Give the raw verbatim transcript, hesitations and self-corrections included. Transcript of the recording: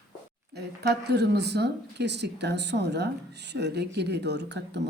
Evet, patlarımızı kestikten sonra şöyle geriye doğru katlama.